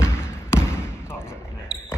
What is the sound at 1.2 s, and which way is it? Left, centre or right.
Basketball bounce, centre.